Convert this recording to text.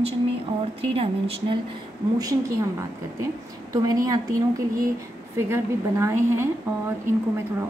में और three dimensional motion की हम बात करते हैं। तो मैंने यहाँ तीनों के लिए फिगर भी बनाए हैं और इनको मैं थोड़ा।